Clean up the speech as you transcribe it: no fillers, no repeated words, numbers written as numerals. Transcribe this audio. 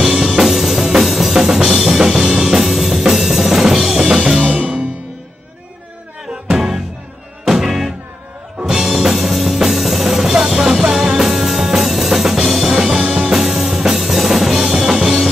Ba, ba, ba.